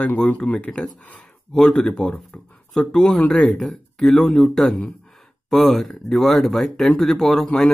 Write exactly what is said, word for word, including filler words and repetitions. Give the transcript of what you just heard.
I am going to make it as whole to the power of two. So two hundred kilonewton per divided by ten to the power of minus.